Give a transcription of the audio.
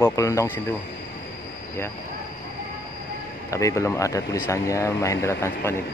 Kelentong situ ya. Tapi belum ada tulisannya Mahendra Transport ini.